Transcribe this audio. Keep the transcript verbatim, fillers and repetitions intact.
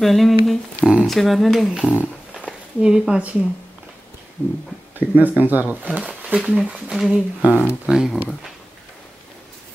पहले मिल गई, उसके बाद में देंगे। ये भी पाँच ही है। थिकनेस के अनुसार होता है। थिकनेस वही। हाँ, उतना ही होगा।